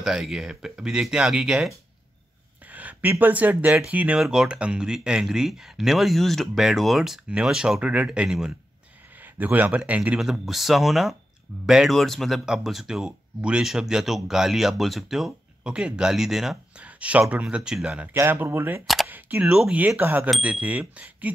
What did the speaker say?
बताया गया है। अभी देखते हैं आगे क्या है। People said that he never got angry, never used bad words, never shouted at anyone. देखो यहाँ पर एंग्री मतलब गुस्सा होना, बैड वर्ड्स मतलब आप बोल सकते हो बुरे शब्द या तो गाली आप बोल सकते हो, ओके, गाली देना, शाउटेड मतलब चिल्लाना। क्या यहाँ पर बोल रहे हैं कि लोग ये कहा करते थे कि